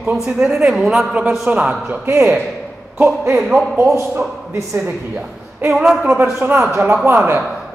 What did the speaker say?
Considereremo un altro personaggio che è l'opposto di Sedechia. È un altro personaggio alla quale